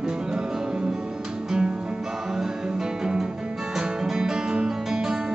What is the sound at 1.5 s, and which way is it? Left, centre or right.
Music, centre.